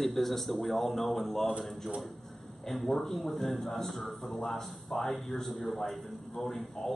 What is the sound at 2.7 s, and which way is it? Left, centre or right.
A man's voice, centre.